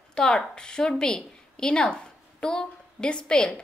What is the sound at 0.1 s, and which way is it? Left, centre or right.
A woman's voice, centre.